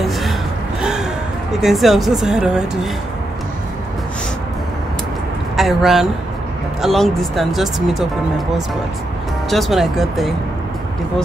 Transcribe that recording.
You can see I'm so tired already. I ran a long distance just to meet up with my boss, but just when I got there, the boss